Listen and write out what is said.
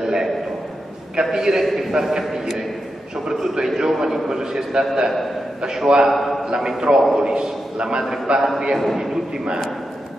Letto. Capire e far capire, soprattutto ai giovani, cosa sia stata la Shoah, la metropolis, la madre patria di tutti i mali.